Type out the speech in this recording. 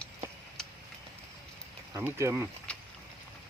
หาไม่เกิม